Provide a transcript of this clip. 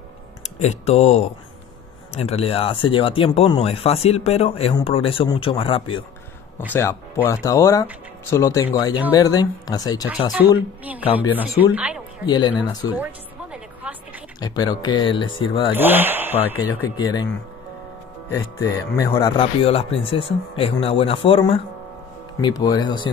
Esto en realidad se lleva tiempo, no es fácil, pero es un progreso mucho más rápido. O sea, por hasta ahora solo tengo a ella en verde, a Seichacha azul, Cambio en azul y Elena en azul. Espero que les sirva de ayuda para aquellos que quieren mejorar rápido las princesas. Es una buena forma. Mi poder es 200.